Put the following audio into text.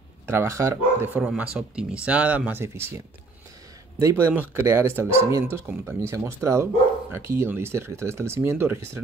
Trabajar de forma más optimizada, más eficiente. De ahí podemos crear establecimientos, como también se ha mostrado. Aquí donde dice registrar establecimiento, registrar.